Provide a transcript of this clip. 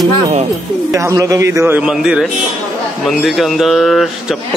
हम लोग अभी देखो ये मंदिर है, मंदिर के अंदर चप्पल।